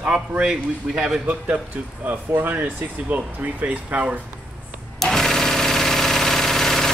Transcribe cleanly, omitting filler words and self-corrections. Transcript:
Operate, we have it hooked up to 460 volt three-phase power.